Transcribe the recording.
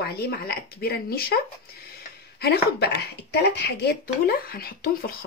وعليه معلقه كبيرة النشا. هناخد بقى الثلاث حاجات دول هنحطهم في الخلاط.